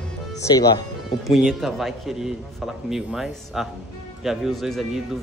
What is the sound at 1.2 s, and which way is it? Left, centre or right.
A man's voice, centre.